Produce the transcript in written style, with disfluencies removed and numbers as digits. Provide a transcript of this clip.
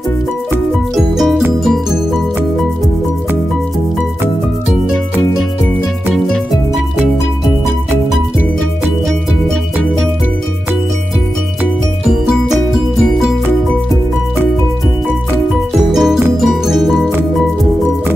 (no speech)